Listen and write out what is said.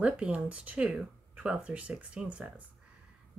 Philippians 2:12 through 16 says,